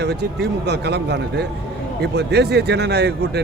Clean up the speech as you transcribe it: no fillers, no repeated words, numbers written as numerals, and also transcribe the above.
வச்சு திமுக களம் காணுது. இப்போ தேசிய ஜனநாயக கூட்டணி.